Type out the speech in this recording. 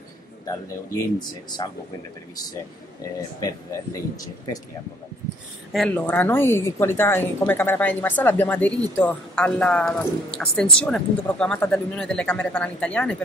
Dalle udienze, salvo quelle previste per legge. Perché, avvocato? E allora, noi in qualità come Camera Penale di Marsala abbiamo aderito alla astensione appunto proclamata dall'Unione delle Camere Penali Italiane.